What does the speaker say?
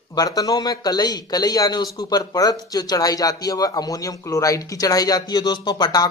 बर्तनों में कलई, कलई यानी उसके ऊपर परत जो चढ़ाई जाती है वह अमोनियम क्लोराइड की चढ़ाई जाती है दोस्तों।